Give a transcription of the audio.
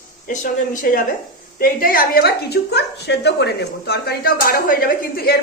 এর সঙ্গে মিশে যাবে। তো এইটাই আমি আবার কিছুক্ষণ সেদ্ধ করে নেব। তরকারিটাও গাঢ় হয়ে যাবে, কিন্তু এর।